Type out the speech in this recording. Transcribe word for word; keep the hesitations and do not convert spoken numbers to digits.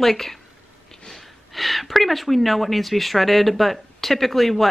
Like, pretty much we know what needs to be shredded, but typically what